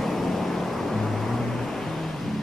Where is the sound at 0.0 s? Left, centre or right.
Centre.